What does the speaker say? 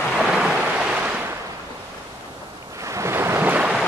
(no speech)